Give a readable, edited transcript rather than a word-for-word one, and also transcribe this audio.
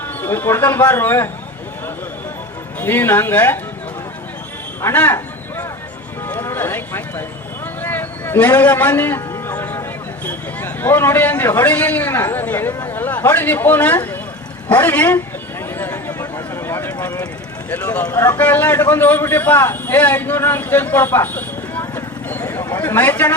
ಕೊಡ್ತಾನ ಬಾರ್ರು ನೀನ್ ಹಂಗ. ಅಣ್ಣ, ನಿನಗ ಮೊನ್ನೆ ಫೋನ್ ಹೊಡಿ ಅಂದಿ, ಹೊಡಿಲಿಲ್ಲ ನೀನ. ಹೊಡಿದಿ ಫೋನ್, ಹೊಡಿದಿ. ರೊಕ್ಕ ಎಲ್ಲ ಇಟ್ಕೊಂಡು ಹೋಗ್ಬಿಟ್ಟಿಪ್ಪ. ಏ, 500 ನಂಗೆ ಚೇಂಜ್ ಕೊಡಪ್ಪ ಮಹೇಶಣ್ಣ.